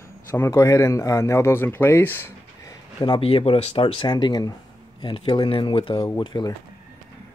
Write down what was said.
So I'm going to go ahead and nail those in place. Then I'll be able to start sanding and filling in with a wood filler.